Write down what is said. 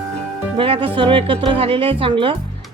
बघा, आता सर्व एकत्र झालेलं आहे चांगलं.